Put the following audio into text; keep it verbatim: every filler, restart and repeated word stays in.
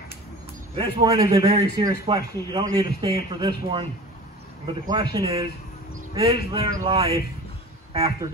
This one is a very serious question. You don't need to stand for this one. But the question is, is there life after